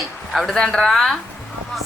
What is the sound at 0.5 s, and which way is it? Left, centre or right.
Speech, centre.